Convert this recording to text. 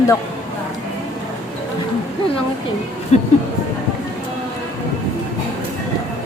Dok. Nang.